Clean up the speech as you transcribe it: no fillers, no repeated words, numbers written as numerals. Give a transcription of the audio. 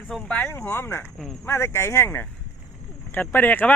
ส้มปลายังหอมน่ะ มาแต่ไกลแห้งน่ะ กัดปลาแดกกับ